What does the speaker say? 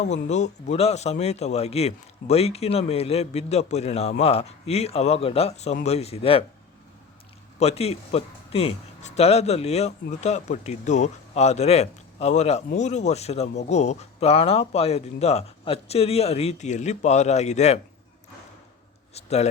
ಒಂದು ಬುಡ ಸಮೇತವಾಗಿ ಬೈಕಿನ ಮೇಲೆ ಬಿದ್ದ ಪರಿಣಾಮ ಈ ಅವಘಡ ಸಂಭವಿಸಿದೆ. ಪತಿ ಪತ್ನಿ ಸ್ಥಳದಲ್ಲಿಯೇ ಮೃತಪಟ್ಟಿದ್ದು, ಆದರೆ ಅವರ 3 ವರ್ಷದ ಮಗು ಪ್ರಾಣಾಪಾಯದಿಂದ ಅಚ್ಚರಿಯ ರೀತಿಯಲ್ಲಿ ಪಾರಾಗಿದೆ. ಸ್ಥಳ.